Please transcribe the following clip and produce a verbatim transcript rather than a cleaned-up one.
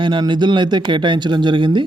ఆయన నిధులను అయితే కేటాయించడం జరిగింది.